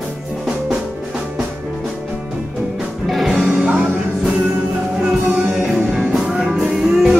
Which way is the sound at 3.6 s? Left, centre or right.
Centre.